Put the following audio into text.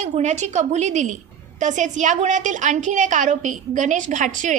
गुन्ह्याची कबुली दिली. तसेच या गुन्ह्यातील आणखीन एक आरोपी गणेश घाटशिळे.